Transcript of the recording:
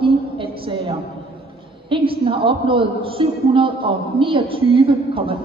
I Ansager. Hingsten har opnået 729,4.